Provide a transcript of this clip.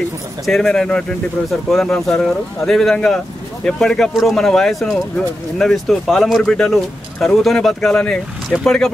Chairman అయినటువంటి professor Kodandaram sir గారు, అదేవిధంగా ఎప్పటికప్పుడు మన వాయిస్ను విన్నవిస్తూ పాలమూరు బిడ్డలు కరువుతోనే బతకాలని ఎప్పటికప్పుడు.